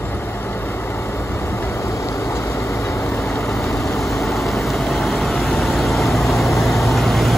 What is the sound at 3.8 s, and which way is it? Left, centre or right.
Vehicle, centre.